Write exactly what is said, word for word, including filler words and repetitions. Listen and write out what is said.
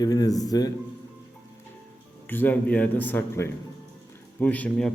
Evinizde güzel bir yerde saklayın. Bu işlemi yap.